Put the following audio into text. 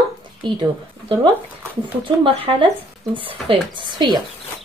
يذوب. دروك نفوتو لمرحلة نصفيو التصفية.